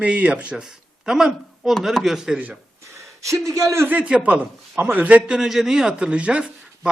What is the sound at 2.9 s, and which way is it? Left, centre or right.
Speech, right.